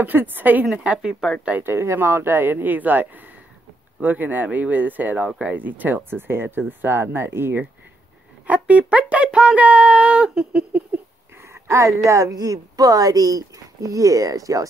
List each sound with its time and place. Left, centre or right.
0.0 s speech: right
0.8 s speech: centre
1.6 s speech: right
8.5 s speech: right
11.4 s a sound: right
12.1 s speech: right